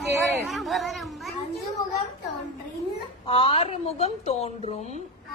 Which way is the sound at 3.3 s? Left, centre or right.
Centre.